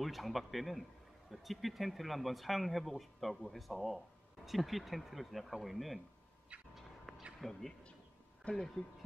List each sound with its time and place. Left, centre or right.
0.0 s speech: centre
6.7 s a sound: centre
7.3 s speech: centre
8.5 s speech: left